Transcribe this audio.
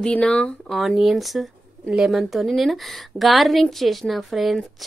పుదీనా, ఆనియన్స్, లెమన్తో నేను గార్నింగ్ చేసిన ఫ్రెండ్స్.